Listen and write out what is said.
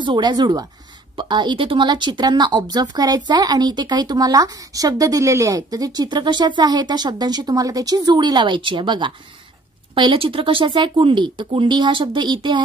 जोड्या जुळवा. इथे तुम्हाला चित्रांना ऑब्झर्व करायचं आहे आणि इथे काही तुम्हाला शब्द दिलेले आहेत, तर ते चित्र कशाचं आहे त्या शब्दांशी तुम्हाला त्याची जोडी लावायची आहे. बघा, पहिलं चित्र कशाचं आहे? कुंडी. तर कुंडी हा शब्द इथे आहे.